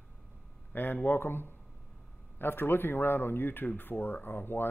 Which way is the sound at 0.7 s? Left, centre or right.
Left.